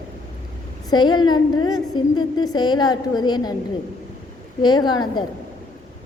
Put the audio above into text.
செயல் நன்று, சிந்தித்துச் செயலாற்றுவதே நன்று. விவேகானந்தர்.